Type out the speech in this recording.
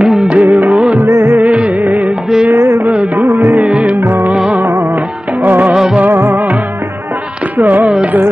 දෙවොලේ දේවදුවේ මා ආවා.